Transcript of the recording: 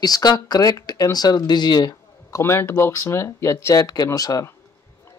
इसका correct answer दीजिए comment box में या चैट के अनुसार।